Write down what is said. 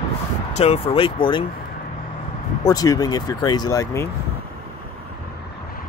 Tow for wakeboarding, or tubing if you're crazy like me.